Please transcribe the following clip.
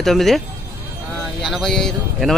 9 85.